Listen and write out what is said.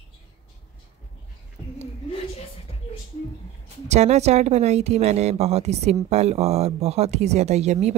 चना चाट बनाई थी मैंने, बहुत ही सिंपल और बहुत ही ज़्यादा यमी।